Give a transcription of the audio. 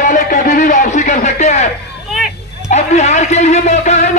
वाले कभी भी वापसी कर सकते हैं। अब बिहार के लिए मौका है।